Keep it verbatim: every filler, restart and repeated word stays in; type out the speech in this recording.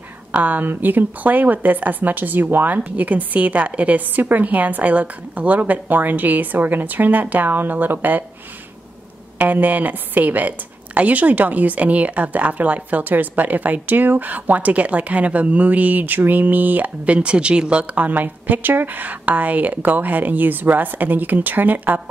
Um, you can play with this as much as you want. You can see that it is super enhanced. I look a little bit orangey, so we're gonna turn that down a little bit and then save it. I usually don't use any of the Afterlight filters, but if I do want to get like kind of a moody, dreamy, vintagey look on my picture, I go ahead and use Rust, and then you can turn it up.